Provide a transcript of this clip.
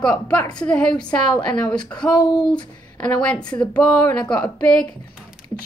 Got back to the hotel and I was cold, and I went to the bar and I got a big